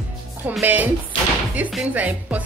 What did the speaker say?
Comment. These things are important.